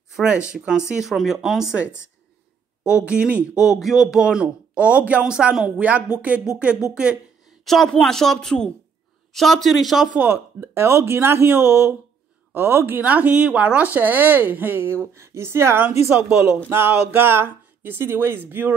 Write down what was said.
Fresh, you can see it from your onset. Ogini, ogiobono, ogiaunsano, we are buke, buke, buke. Chop one, chop two, chop three, chop four. Ogina hi o. Ogina hi, wa rush eh. You see, I'm this ogbolo. Now, oga, you see the way it's beautiful.